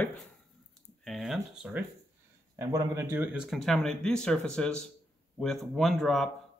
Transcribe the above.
And what I'm going to do is contaminate these surfaces with one drop.